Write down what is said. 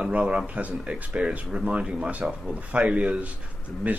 rather unpleasant experience of reminding myself of all the failures, the